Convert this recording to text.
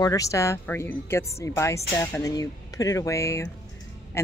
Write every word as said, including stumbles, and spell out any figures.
Order stuff, or you get, you buy stuff and then you put it away. And